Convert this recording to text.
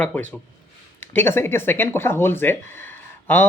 কৈছোঁ, ঠিক আছে। এতিয়া ছেকেণ্ড কথা হ'ল যে